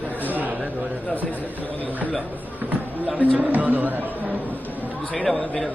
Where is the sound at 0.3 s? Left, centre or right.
Right.